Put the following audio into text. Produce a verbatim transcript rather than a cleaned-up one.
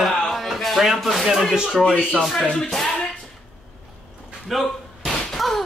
Grandpa's gonna destroy something. Nope.